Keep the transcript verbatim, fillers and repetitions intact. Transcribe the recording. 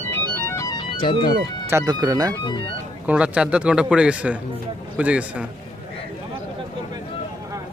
চার দাঁত। চার দাঁত করে না? কোনোটা চার দাঁত, কোনোটা পড়ে গেছে, বুঝে গেছে।